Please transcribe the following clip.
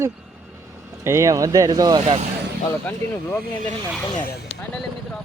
એમ વધારે જોવા કાક. હાલો, કન્ટિન્યુ બ્લોગની અંદર છે ને બન્યા રહેજો. ફાઇનલી મિત્રો.